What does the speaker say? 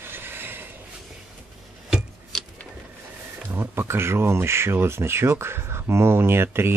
Вот покажу вам еще вот значок Молния 3.